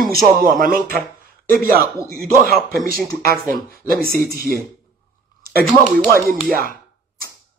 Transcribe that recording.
Mu sɛ ɔmo a ma menka. Ebi a you don't have permission to ask them. Let me say it here. Adwuma wei woanyɛ ne yie a.